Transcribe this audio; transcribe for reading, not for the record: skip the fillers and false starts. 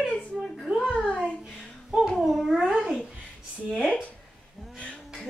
It's my guy. All right. Sit.